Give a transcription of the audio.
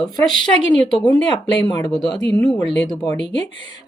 Fresh ಆಗಿ ನೀವು ತೊಗೊಂಡೇ apply ಮಾಡ್ಬೋದು, ಅದು ಇನ್ನೂ ಒಳ್ಳೆಯದು ಬಾಡಿಗೆ.